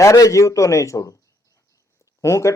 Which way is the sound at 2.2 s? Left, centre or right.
Left.